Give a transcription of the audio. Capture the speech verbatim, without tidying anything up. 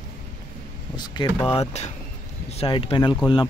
उसके बाद side panel खोलना।